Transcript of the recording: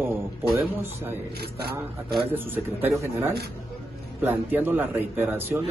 Podemos está a través de su secretario general planteando la reiteración.